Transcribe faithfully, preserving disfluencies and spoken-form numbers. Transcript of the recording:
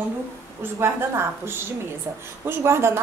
Os guardanapos de mesa. Os guardanapos